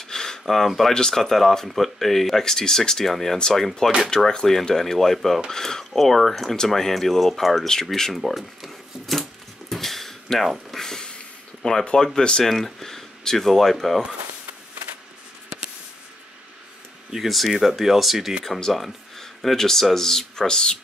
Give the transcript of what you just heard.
But I just cut that off and put a XT60 on the end so I can plug it directly into any LiPo or into my handy little power distribution board. Now, when I plug this in to the LiPo, you can see that the LCD comes on, and it just says press